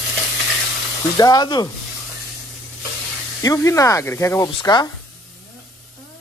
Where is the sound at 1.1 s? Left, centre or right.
Centre.